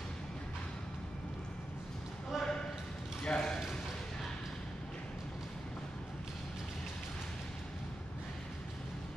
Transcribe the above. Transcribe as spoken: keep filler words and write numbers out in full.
Alert. Yes.